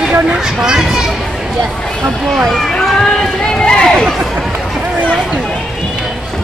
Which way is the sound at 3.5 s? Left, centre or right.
Left.